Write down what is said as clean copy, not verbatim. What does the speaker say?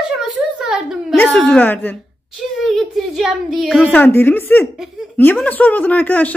Ama söz verdim ben. Ne sözü verdin? Çizi getireceğim diye. Kızım sen deli misin? Niye bana sormadın arkadaşlar?